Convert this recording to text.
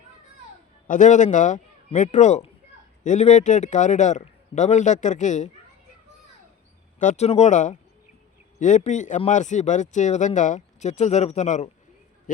అదేవిధంగా metro elevated corridor double డెక్కర్కి ఖర్చును కూడా ఏపీఎంఆర్సీ భరించే విధంగా చర్చలు జరుపుతున్నారు.